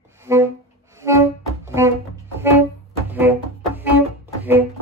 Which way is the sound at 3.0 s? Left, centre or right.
Centre.